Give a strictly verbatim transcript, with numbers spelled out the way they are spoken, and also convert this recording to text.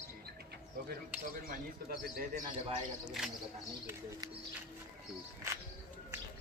तो फिर तो फिर मनीष को तो फिर दे देना, जब आएगा तो फिर हमें बताना ही फिर। ठीक है।